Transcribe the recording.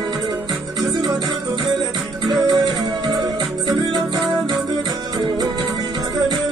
Jésus m'a déjà donné les clés. C'est lui l'alpha et l'oméga. Oh, il m'a donné.